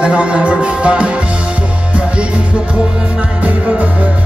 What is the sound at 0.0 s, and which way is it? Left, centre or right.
Music, right.